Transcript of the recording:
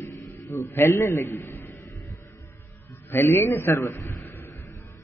वो फैलने लगी, फैल गई ना सर्वत्र।